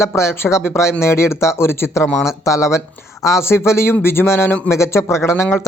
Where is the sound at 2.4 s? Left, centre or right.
Left.